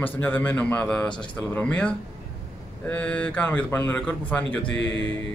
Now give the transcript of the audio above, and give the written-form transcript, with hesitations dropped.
Είμαστε μια δεμένη ομάδα σαν σκυταλοδρομία. Κάναμε και το πανελλήνιο ρεκόρ που φάνηκε ότι